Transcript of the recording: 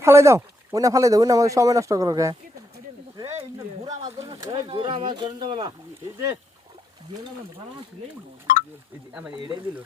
ফালাই দাও, ওনা ফালাই দাও, ওনা আমাদের সময় নষ্ট করো কে। আমার এটাই দিল।